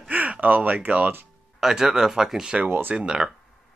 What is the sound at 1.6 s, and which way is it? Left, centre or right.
Speech, centre.